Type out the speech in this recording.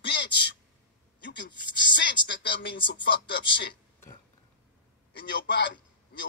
Bitch, you can sense that that means some fucked up shit in your body, in your